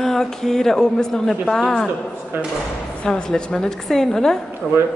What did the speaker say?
Ah, okay, da oben ist noch eine Bar. Das haben wir das letzte Mal nicht gesehen, oder? Aber